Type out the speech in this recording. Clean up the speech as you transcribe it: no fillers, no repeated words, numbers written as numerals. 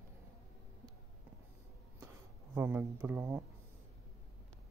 On va mettre blanc.